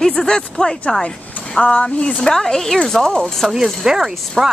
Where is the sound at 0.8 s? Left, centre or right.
Left.